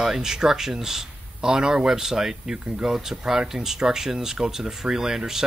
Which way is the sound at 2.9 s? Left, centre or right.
Centre.